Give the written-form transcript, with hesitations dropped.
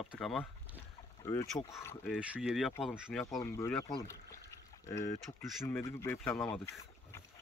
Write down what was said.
Yaptık ama öyle çok şu yeri yapalım, şunu yapalım, böyle yapalım. Çok düşünmedik ve planlamadık.